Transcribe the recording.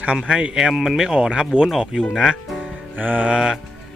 ทำให้แอมป์มันไม่ออกนะครับโวลต์ออกอยู่นะ